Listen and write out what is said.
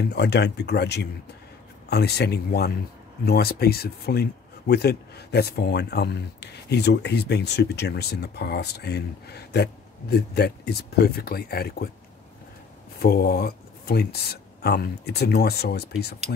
I don't begrudge him only sending one nice piece of flint with it. That's fine. He's been super generous in the past, and that is perfectly adequate for flints. It's a nice size piece of flint.